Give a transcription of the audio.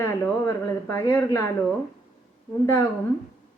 அவர்களது பகைவர்களாலோ உண்டாகும்.